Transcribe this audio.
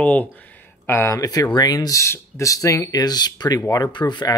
If it rains, this thing is pretty waterproof.